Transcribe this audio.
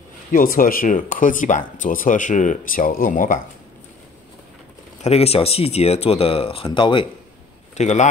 右侧是柯基版，左侧是小恶魔版。它这个小细节做得很到位，这个拉。